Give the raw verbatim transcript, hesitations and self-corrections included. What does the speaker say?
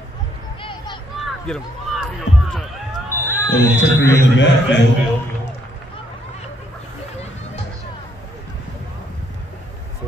Get him. A little trickery in the backfield.